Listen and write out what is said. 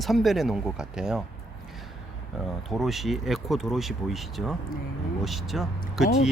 선별해 놓은 것 같아요. 도로시, 에코 도로시 보이시죠? 네. 멋있죠? 그 뒤에.